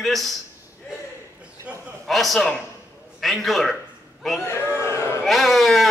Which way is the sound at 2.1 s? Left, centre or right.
Centre.